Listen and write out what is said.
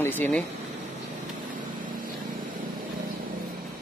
Di sini.